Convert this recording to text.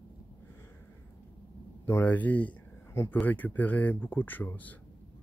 Dans la vie, on peut récupérer beaucoup de choses.